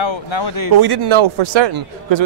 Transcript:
Nowadays. But we didn't know for certain because